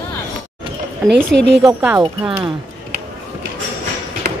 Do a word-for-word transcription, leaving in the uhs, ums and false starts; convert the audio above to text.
อันนี้ซีดีเก่าๆค่ะ